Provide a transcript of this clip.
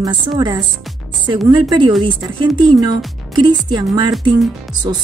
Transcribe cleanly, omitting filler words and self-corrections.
Horas. Según el periodista argentino Cristian Martín.